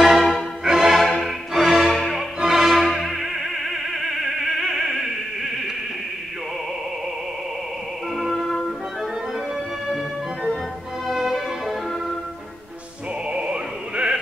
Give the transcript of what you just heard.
E certo io desio. Solo un